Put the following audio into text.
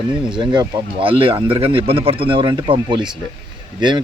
నిజంగా పాపం వాళ్ళే అందరికన్నా ఇబ్బంది పడుతుంది ఎవరంటే పాపం పోలీసులే. ఇదేమి.